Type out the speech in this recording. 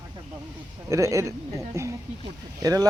আকার ধারণ করছে। এটা কি করতে পারে? এটা।